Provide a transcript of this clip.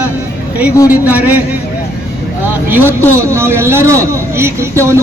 ಕೈಗೂಡಿದ್ದಾರೆ. ಇವತ್ತು ನಾವೆಲ್ಲರೂ ಈ ಕೃತ್ಯವನ್ನು.